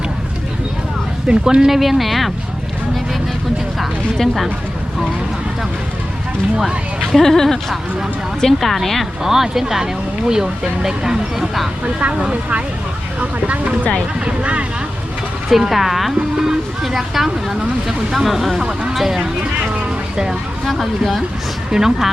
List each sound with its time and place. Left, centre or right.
1.3 s speech: right
1.8 s a woman's voice: centre
7.2 s a woman's voice: centre
9.2 s speech: centre
12.1 s speech: right
15.4 s a woman's voice: centre
20.7 s a woman's voice: centre